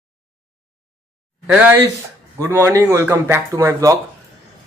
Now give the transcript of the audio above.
Hey guys, good morning, welcome back to my blog.